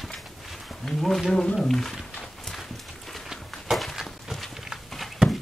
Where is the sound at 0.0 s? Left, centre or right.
Centre.